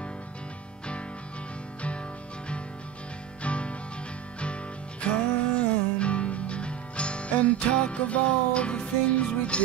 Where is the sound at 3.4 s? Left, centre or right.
Left.